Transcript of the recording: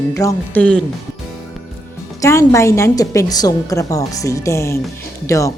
ร่องตื้น ก้านใบนั้นจะเป็นทรงกระบอกสีแดง ดอก